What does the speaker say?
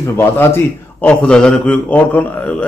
पे बात आती और खुदा जाने कोई और कौन।